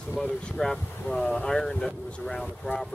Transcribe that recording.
Some other scrap iron that was around the property.